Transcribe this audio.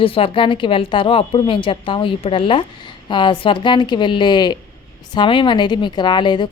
స్వర్గానికి వెళ్తారో అప్పుడు మేము చెప్తాము. ఇప్పుడల్లా స్వర్గానికి వెళ్ళే సమయం అనేది మీకు రాలేదు.